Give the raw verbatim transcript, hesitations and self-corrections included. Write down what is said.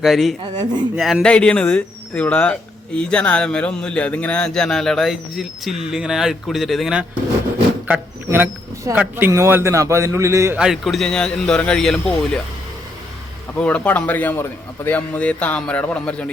കാരി എന്റെ ഐഡിയ ആണ് ഇത്. ഇവിടെ ഈ ജനാലമേലെ ഒന്നുമില്ല. ഇതിങ്ങനെ ജനാലയുടെ ഈ ജി- ചില്ല് ഇങ്ങനെ അഴുക്ക് പിടിച്ചിട്ട് ഇതിങ്ങനെ കട്ട് ഇങ്ങനെ കട്ടിങ് പോലെ തന്നെ. അപ്പൊ അതിന്റെ ഉള്ളിൽ അഴുക്ക് പിടിച്ച് കഴിഞ്ഞാൽ എന്തോരം കഴുകിയാലും പോവില്ല. അപ്പൊ ഇവിടെ പടം വരയ്ക്കാൻ പറഞ്ഞു. അപ്പൊ ദേ അമ്മ ദേ താമരയുടെ പടം വരച്ചോണ്ട്.